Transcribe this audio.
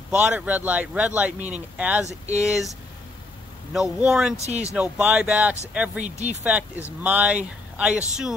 Bought it red light. Red light meaning as is. No warranties, no buybacks. Every defect is my, I assume.